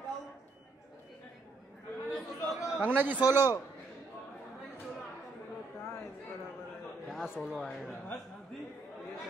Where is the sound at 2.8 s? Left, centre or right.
Right.